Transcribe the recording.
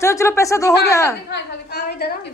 चलो चलो पैसा दो, हो गया।